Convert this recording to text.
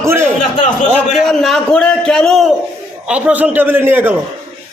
করে অজ্ঞান না করে কেন অপারেশন টেবিলে নিয়ে গেল?